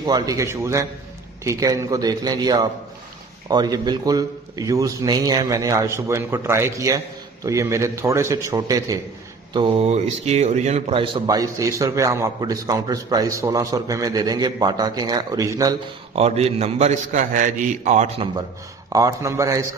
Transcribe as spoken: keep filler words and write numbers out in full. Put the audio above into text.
Quality के shoes हैं, ठीक है, इनको देख लें जी आप। और ये बिल्कुल यूज़ नहीं है, मैंने आज सुबह इनको ट्राई किया है तो ये मेरे थोड़े से छोटे थे। तो इसकी ओरिजिनल प्राइस तो बाईस तेईस सौ रुपये, हम आपको डिस्काउंटेड प्राइस सोलह सौ रुपये में दे देंगे। बाटा के हैं ओरिजिनल, और ये नंबर इसका है जी आठ नंबर, आठ नंबर है इसका।